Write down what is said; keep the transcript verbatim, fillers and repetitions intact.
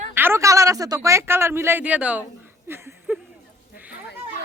আরো কালার আছে তো, কয়েক কালার মিলাই দিয়ে দাও।